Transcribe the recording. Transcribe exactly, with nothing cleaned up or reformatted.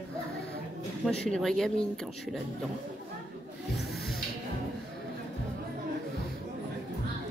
Moi, je suis une vraie gamine quand je suis là-dedans.